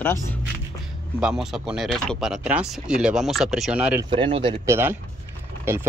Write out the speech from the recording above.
Atrás. Vamos a poner esto para atrás y le vamos a presionar el freno del pedal.